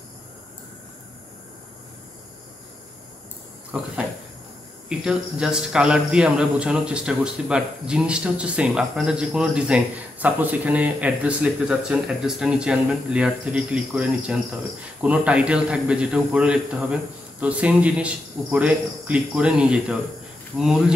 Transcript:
Okay fine, এটা just colour দিয়ে আমরা বোঝানোর চেষ্টা করছি, বাট জিনিসটা হচ্ছে সেম। আপনারা যে কোনো ডিজাইন, সাপোজ এখানে অ্যাড্রেস লিখতে চাচ্ছেন, অ্যাড্রেসটা নিচে আনবেন, লেয়ার থেকে ক্লিক করে নিচে আনতে হবে। কোনো টাইটেল থাকবে যেটা উপরে লিখতে হবে, তো সেম জিনিস উপরে ক্লিক করে নিয়ে যেতে হবে। মূল।